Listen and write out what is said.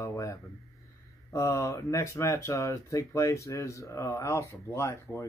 What happened. Next match to take place is Aleister Black going